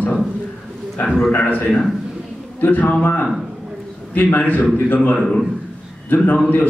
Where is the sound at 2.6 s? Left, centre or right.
Left.